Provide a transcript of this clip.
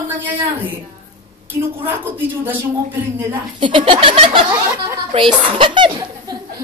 Ang nangyayari, kinukurakot ni Judas yung offering nila. Praise God.